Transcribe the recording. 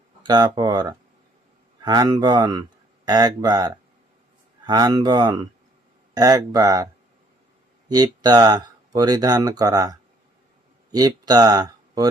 কাপড়। হানবন একবার, হানবন একবার। ইফতা পরিধান করা, ইফতা।